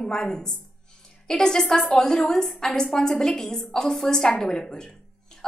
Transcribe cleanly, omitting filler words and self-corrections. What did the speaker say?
Environments. Let us discuss all the roles and responsibilities of a full stack developer. A